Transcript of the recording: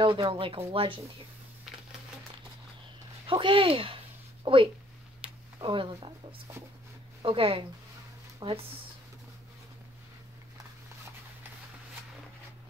They're like a legend here. Okay. Oh, wait. Oh, I love that. That was cool. Okay. Let's.